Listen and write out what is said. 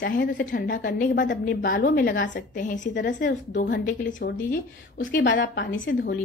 चाहें तो इसे ठंडा करने के बाद अपने बालों में लगा सकते हैं। इसी तरह से 2 घंटे के लिए छोड़ दीजिए, उसके बाद आप पानी से धो लीजिए।